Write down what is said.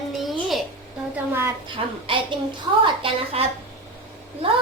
วันนี้เราจะมาทำไอติมทอดกันนะครับ เริ่